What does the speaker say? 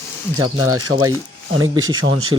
যে আপনারা সবাই অনেক বেশি সহনশীল।